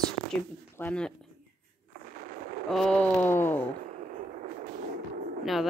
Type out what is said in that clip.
Stupid planet. Oh. Now.